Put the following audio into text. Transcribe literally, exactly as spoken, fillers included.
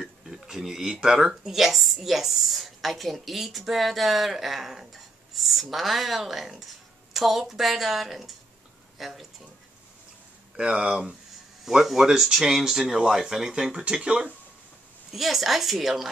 Can you eat better? Yes, yes. I can eat better and smile and talk better and everything. Um, what what has changed in your life? Anything particular? Yes, I feel.